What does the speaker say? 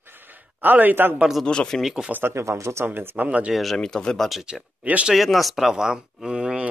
Ale i tak bardzo dużo filmików ostatnio Wam wrzucam, więc mam nadzieję, że mi to wybaczycie. Jeszcze jedna sprawa.